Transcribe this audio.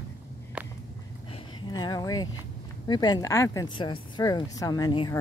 You know, I've been through so many